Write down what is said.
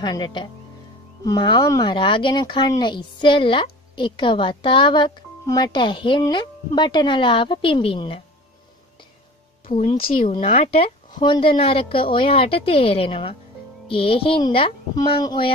හඬට. මාව මරාගෙන කන්න ඉස්සෙල්ලා එක වතාවක් මට ඇහෙන්න බටනලාව පිඹින්න. පුංචි වුණාට හොඳ නරක ඔයාට තේරෙනවා. ඒ හින්දා මං.